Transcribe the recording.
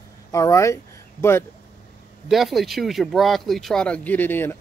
All right, but definitely choose your broccoli. Try to get it in